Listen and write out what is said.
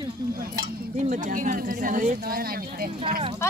Ni ma cha kan ka sa.